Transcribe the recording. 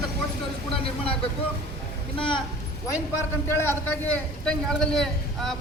Cold storage ಕೂಡ ನಿರ್ಮಾಣ ಆಗಬೇಕು. ಇನ್ನು ವೈನ್ ಪಾರ್ಕ್ ಅಂತೇಳಿ ಅದಕ್ಕಾಗಿ ಇಟ್ಟಂಗಿಹಾಳದಲ್ಲಿ.